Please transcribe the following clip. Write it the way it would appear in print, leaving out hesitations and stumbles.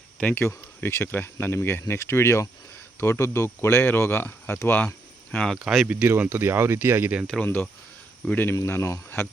Thank you ವೀಕ್ಷಕರೇ. ನಾನು ನಿಮಗೆ ನೆಕ್ಸ್ಟ್ ವೀಡಿಯೋ ತೋಟದ್ದು ಕೊಳೆ ರೋಗ ಅಥವಾ ಕಾಯಿ ಬಿದ್ದಿರುವಂಥದ್ದು ಯಾವ ರೀತಿಯಾಗಿದೆ ಅಂತೇಳಿ ಒಂದು ವೀಡಿಯೋ ನಿಮ್ಗೆ ನಾನು ಹಾಕ್ತೀನಿ.